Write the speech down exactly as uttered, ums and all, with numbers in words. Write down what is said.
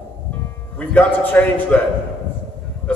We've got to change that.